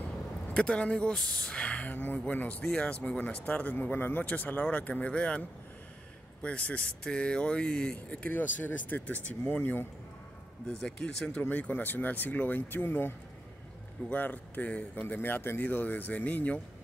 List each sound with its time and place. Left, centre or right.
0.6 s speech: centre
6.4 s speech: left
10.7 s speech: centre
11.3 s speech: left
15.1 s speech: left